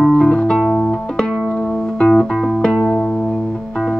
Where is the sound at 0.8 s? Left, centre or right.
Centre.